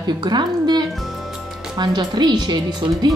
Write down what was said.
Più grande mangiatrice di soldini.